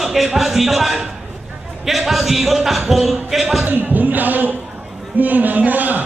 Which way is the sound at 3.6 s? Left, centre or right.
Right.